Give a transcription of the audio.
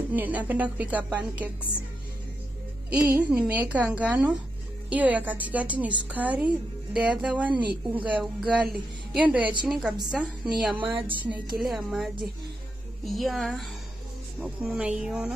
Napenda kupika pancakes. Hii nimeweka ngano, hiyo ya katikati ni sukari, the other one ni unga ya ugali. Hiyo ndio ya chini kabisa ni ya maji, naekelea maji. Yeah, mnaiona.